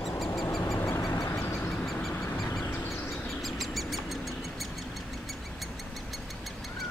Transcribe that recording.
(no speech)